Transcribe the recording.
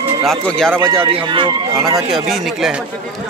रात को 11 बजे अभी हम लोग खाना खा के अभी निकले हैं।